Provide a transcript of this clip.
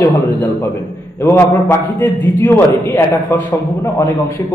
ভালো রেজাল্ট পাবেন এবং আপনার পাখিতে দ্বিতীয়বার এটি অ্যাটাক হওয়ার সম্ভাবনা অনেক অংশে।